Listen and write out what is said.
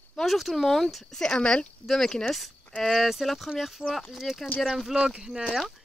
Bonjour tout le monde, c'est Amel de Meknes. C'est la première fois اللي كندير un vlog هنايا.